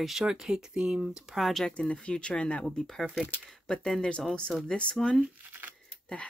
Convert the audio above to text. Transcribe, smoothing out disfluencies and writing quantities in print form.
Shortcake themed project in the future, and that would be perfect. But then there's also this one that